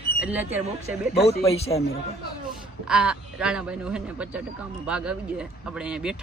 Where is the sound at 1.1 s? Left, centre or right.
Left.